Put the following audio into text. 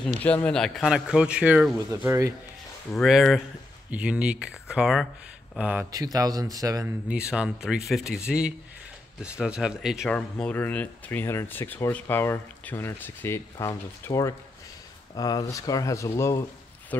Ladies and gentlemen, Iconic Coach here with a very rare, unique car, 2007 Nissan 350Z. This does have the HR motor in it, 306 horsepower, 268 pounds of torque. This car has a low